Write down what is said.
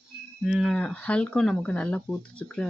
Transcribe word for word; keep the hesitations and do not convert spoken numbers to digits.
ஹல்க்கும் நமக்கு நல்லா பூத்துட்ருக்குற.